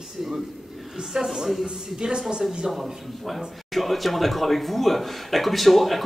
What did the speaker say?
Et ça, c'est déresponsabilisant dans le film. Ouais. Je suis entièrement d'accord avec vous. La Commission